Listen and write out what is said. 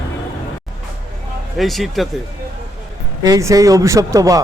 এই সিটটাতে। এই সেই অভিশপ্ত বাস।